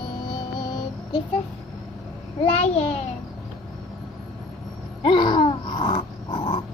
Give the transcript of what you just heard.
This is lion.